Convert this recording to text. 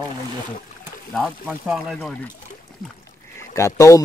Bây giờ đá mang sang đây rồi thì Cả tôm.